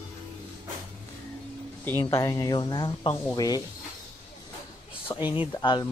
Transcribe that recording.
Tingin tayo ngayon ng pang-uwi. So, I need almond.